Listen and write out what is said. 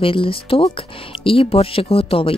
Листок, і борщик готовий.